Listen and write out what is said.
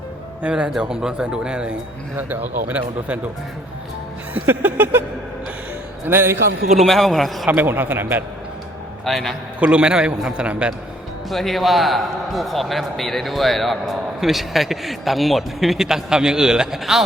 ไม่เป็นไรเดี๋ยวผมโดนแฟนดุแน่เลยอย่างเงี้ยเดี๋ยวเอาออกไม่ได้ผมโดนแฟนดุ อันนี้คุณรู้ไหมว่าผมทำไมผมทำสนามแบด อะไรนะ คุณรู้ไหมทำไมผมทำสนามแบด เพื่อที่ว่าผู้ปกครองไม่ได้มาตีได้ด้วยระหว่างรอ ไม่ใช่ ตังค์หมด ไม่มีตังค์ทำอย่างอื่นแล้ว เอ้า